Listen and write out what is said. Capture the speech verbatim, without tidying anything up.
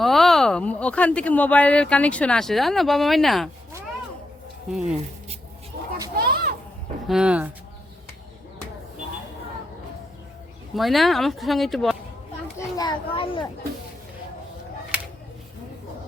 ও, ওখান থেকে মোবাইলের কানেকশন আসে জানো বাবা ময়না। হুম, হ্যাঁ ময়না, আমার সঙ্গে একটু বল।